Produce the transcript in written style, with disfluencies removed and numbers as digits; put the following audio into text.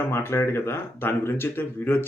మాట్లాడాడు కదా, దాని గురించి అయితే వీడియో.